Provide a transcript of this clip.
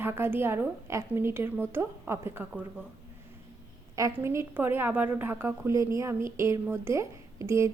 ঢাকা দিয়ে আরও 1 মিনিটের মতো অপেক্ষা করব। 1 মিনিট পরে আবারও ঢাকা খুলে নিয়ে আমি এর মধ্যে দিয়ে